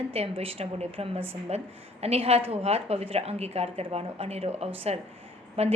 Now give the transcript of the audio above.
તેમ વૈષ્ણવોને બ્રહ્મ સંબંધ અને હાથોહાથ પવિત્ર અંગીકાર કરવાનો અનેરો અવસર.